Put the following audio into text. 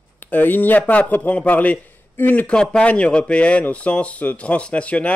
Il n'y a pas à proprement parler une campagne européenne au sens transnational.